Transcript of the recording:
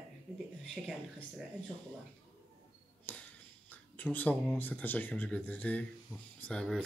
Şəkərli xəstələr ən çox bunlardır. Çox sağ olun, sizə təşəkkürümüzü bildiririk. Sizə böyük.